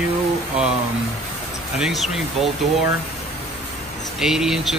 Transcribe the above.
New an Instream vault door. It's 80 inches.